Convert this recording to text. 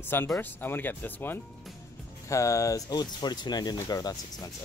Sunburst, I want to get this one because, oh, it's $42.99 girl, that's expensive.